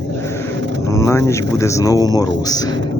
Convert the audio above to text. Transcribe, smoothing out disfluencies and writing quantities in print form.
Ну, на ніч буде знову мороз.